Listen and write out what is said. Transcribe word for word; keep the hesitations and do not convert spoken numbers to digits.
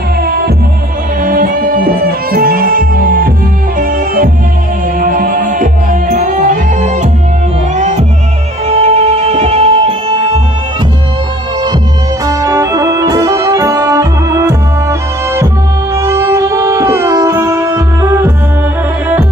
แล้วนะครับทุกคนนะครับสามารถเข้ามาที่เก้าอี้ได้เลยนะครับเก้าอี้ก็ว่างนะครับสามารถนั่งได้ทุกตัวนะครับ